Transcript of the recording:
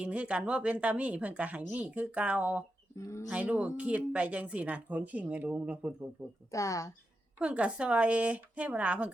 นคือกันว่าเป็นตามีเพิ่นก็ให้มีคือเก่า ให้ลูกคิดไปจังซี่นะขนชิงไม่รู้นะพุ่นๆๆ จ้า เพิ่นก็ซอยเทวดาเพิ่น